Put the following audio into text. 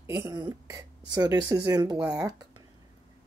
ink. So this is in black.